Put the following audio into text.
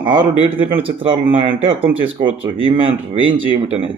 6 date తిరిగిన చిత్రాలు ఉన్నాయంటే అర్థం చేసుకోవచ్చు హీమ్యాన్ రేంజ్ ఏమిటనేది.